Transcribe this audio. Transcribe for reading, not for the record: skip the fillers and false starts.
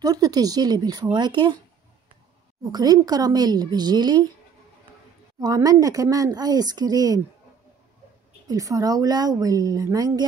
تورتة الجيلي بالفواكه، وكريم كراميل بالجيلي، وعملنا كمان ايس كريم بالفراولة وبالمانجا.